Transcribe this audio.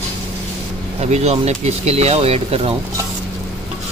अभी जो हमने पीस के लिया वो ऐड कर रहा हूँ।